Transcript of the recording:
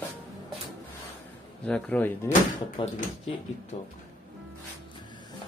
Закрою дверь, чтобы подвести итог.